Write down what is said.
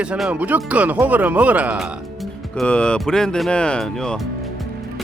에서는 무조건 홍어를 먹어라. 그 브랜드는 요.